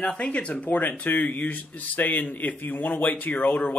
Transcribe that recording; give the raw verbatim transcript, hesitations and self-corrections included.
And I think it's important too, you stay in, if you want to wait till you're older,